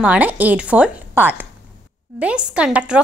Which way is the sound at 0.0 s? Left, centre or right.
Centre.